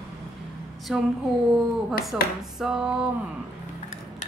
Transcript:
ชมพูผสมส้ม